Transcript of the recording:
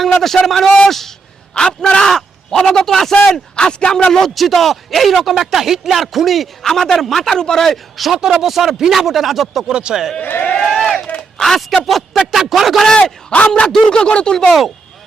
বাংলাদেশের মানুষ, আপনারা অবগত আছেন, আজকে আমরা লজ্জিত। এই রকম একটা হিটলার খুনি আমাদের মাথার উপরে 17 বছর বিনা ভোটে রাজত্ব করেছে। আজকে প্রত্যেকটা ঘরে ঘরে আমরা দুর্গ গড়ে তুলব।